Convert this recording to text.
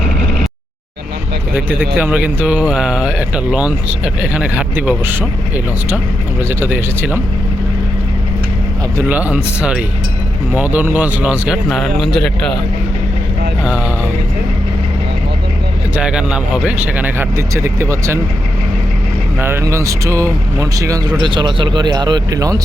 দেখতে দেখতে আমরা কিন্তু একটা লঞ্চ এখানে ঘাট দিব অবশ্য। এই লঞ্চটা আমরা যেটাতে এসেছিলাম, আবদুল্লাহ আনসারি মদনগঞ্জ লঞ্চ ঘাট, নারায়ণগঞ্জের একটা জায়গার নাম হবে, সেখানে ঘাট দিচ্ছে। দেখতে পাচ্ছেন নারায়ণগঞ্জ টু মুন্সিগঞ্জ রুটে চলাচলকারী আরও একটি লঞ্চ।